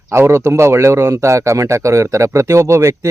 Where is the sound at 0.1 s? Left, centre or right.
Right.